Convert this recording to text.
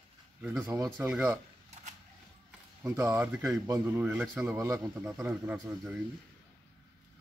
2 సంవత్సరాలుగా కొంత ఆర్థిక ఇబ్బందులు, ఎలక్షన్ల వల్ల కొంత నతనడక నడచడం జరిగింది.